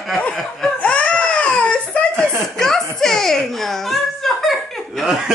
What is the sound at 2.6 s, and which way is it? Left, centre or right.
Giggle, centre.